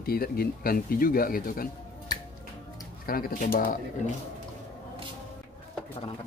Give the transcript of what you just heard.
Ganti juga gitu kan. Sekarang kita coba ini. Kita akan angkat.